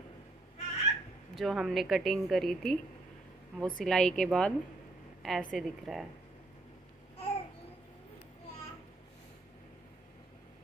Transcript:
जो हमने कटिंग करी थी वो सिलाई के बाद ऐसे दिख रहा है।